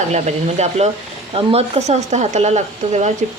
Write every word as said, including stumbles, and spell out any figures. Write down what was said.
लागला पाहिजे. म्हणजे आपलं मध कसं असतं, हाताला लागतं तेव्हा चिप.